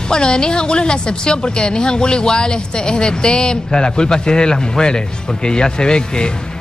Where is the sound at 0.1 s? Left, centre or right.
Left.